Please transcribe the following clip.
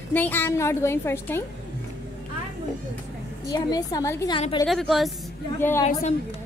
नहीं, I am not going first time. ये हमें संभल के जाना पड़ेगा because there are some.